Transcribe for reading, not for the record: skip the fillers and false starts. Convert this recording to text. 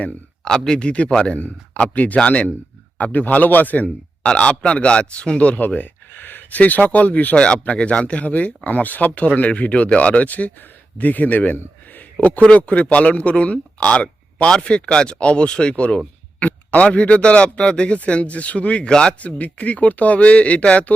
আপনি দিতে পারেন, আপনি জানেন, আপনি ভালোবাসেন, আর আপনার গাছ সুন্দর হবে। সেই সকল বিষয় আপনাকে জানতে হবে। আমার সব ধরনের ভিডিও দেওয়া রয়েছে, দেখে নেবেন, অক্ষরে অক্ষরে পালন করুন আর পারফেক্ট কাজ অবশ্যই করুন। আমার ভিডিও দ্বারা আপনারা দেখেছেন যে শুধুই গাছ বিক্রি করতে হবে এটা এত।